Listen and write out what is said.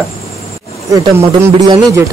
এটা মটন বিরিয়ানি, যেটা।